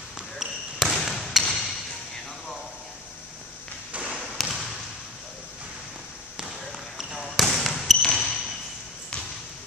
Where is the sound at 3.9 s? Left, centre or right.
Right.